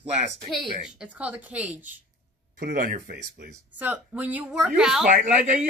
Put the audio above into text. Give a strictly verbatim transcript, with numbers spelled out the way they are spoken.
Cage. Plastic thing. It's called a cage. Put it on your face, please. So when you work out, You fight like a